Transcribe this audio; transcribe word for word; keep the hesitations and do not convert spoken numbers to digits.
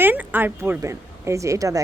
আর পরবেন। এই যে এটা।